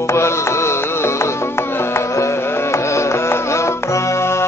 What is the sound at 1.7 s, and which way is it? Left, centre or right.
Carnatic music, left.